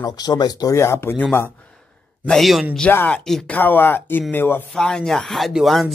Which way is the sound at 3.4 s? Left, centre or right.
Left.